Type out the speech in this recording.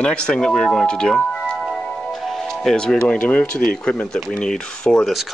The next thing that we are going to do is we are going to move to the equipment that we need for this.